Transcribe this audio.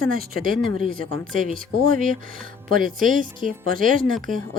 Щоденним ризиком. Це військові, поліцейські, пожежники.